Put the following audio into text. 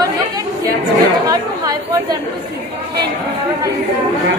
Look at things which are too high for them to see. Thank you.